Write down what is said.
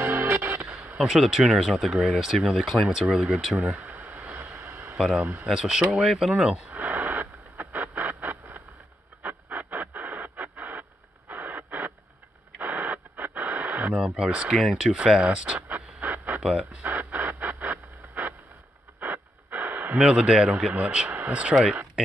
I'm sure the tuner is not the greatest, even though they claim it's a really good tuner. But as for shortwave, I don't know. I know I'm probably scanning too fast, but middle of the day I don't get much. Let's try